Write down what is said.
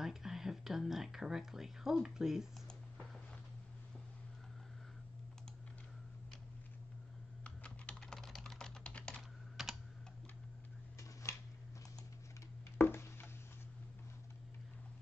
Like I have done that correctly. Hold, please.